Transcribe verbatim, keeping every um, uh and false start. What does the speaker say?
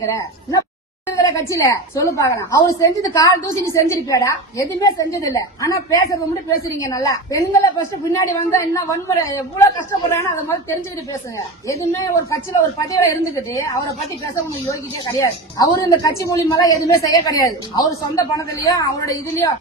என்ன இருக்கிற கட்சியில சொல்லு பாக்கலாம். அவரு செஞ்சது கால் தூசி நீ செஞ்சிருப்பியாடா? எதுவுமே செஞ்சது இல்ல. ஆனா பேசுறது மட்டும் பேசுறீங்க நல்லா. பெண்களை ஃபர்ஸ்ட் பின்னாடி வந்தா என்ன வன்முறை, எவ்வளவு கஷ்டப்படுறாங்கன்னு அதை மாதிரி தெரிஞ்சுக்கிட்டு பேசுங்க. எதுவுமே ஒரு கட்சியில ஒரு பதவியில இருந்துகிட்டு அவரை பத்தி பேச உங்களுக்கு யோகியதே கிடையாது. அவரு இந்த கட்சி மூலியமாலாம் எதுவுமே செய்ய கிடையாது. அவர் சொந்த பணத்திலயும் அவரோட இதுலயும்.